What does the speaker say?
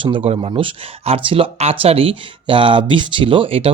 করে মানুষ। আর ছিল আচারি বিফ ছিল, এটা।